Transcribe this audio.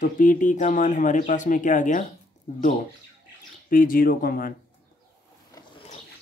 तो PT का मान हमारे पास में क्या आ गया 2, P0 का मान।